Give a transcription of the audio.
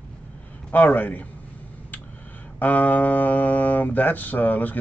Alrighty. Let's get